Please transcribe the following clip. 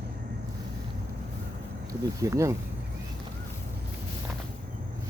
ตัวนี้เขียดยัง